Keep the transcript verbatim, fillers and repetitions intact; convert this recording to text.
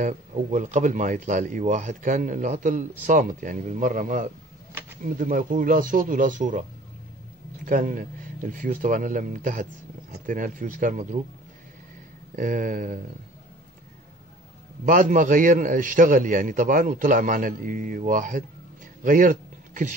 أول قبل ما يطلع ال E واحد كان العطل صامت، يعني بالمرة ما مثل ما يقولوا لا صوت ولا صورة. كان الفيوز طبعا هلا من تحت حطينا الفيوز كان مضروب. آه بعد ما غيرنا اشتغل يعني طبعا وطلع معنا ال E واحد، غيرت كل شيء.